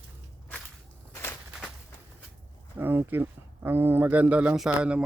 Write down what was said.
Ang maganda lang sana.